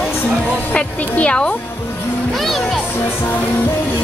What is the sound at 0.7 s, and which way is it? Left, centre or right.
Speech, centre.